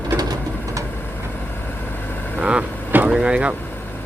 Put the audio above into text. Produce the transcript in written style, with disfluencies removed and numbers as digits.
เอายังไงครับ